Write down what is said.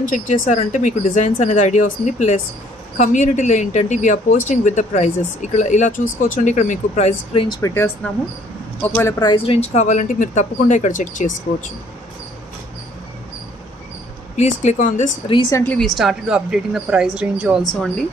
Check చేశారంటే మీకు designs అనేది ఐడియా వస్తుంది. ప్లస్ కమ్యూనిటీలో ఏంటంటే we are posting with the prices. ఇక్కడ ఇలా చూసుకోవచ్చండి. ఇక్కడ మీకు ప్రైస్ రేంజ్ పెట్టేస్తున్నాము. ఒకవేళ ప్రైస్ రేంజ్ కావాలంటే మీరు తప్పకుండా ఇక్కడ చెక్ చేసుకోవచ్చు. Please click on this. Recently we started updating the price range also అండి.